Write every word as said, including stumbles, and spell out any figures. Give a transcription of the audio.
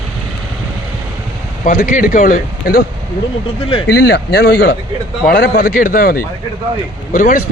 പതുക്കെ എടുക്കാവുള്ളൂ. എന്തോ? ഇവിടെ മുട്ടത്തില്ലേ? ഇല്ലില്ല, ഞാൻ നോക്കിക്കോളാം. വളരെ പതുക്കെ എടുത്താൽ മതി. ഒരുപാട്.